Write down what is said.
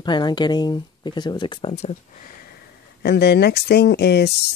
Plan on getting because it was expensive. And the next thing is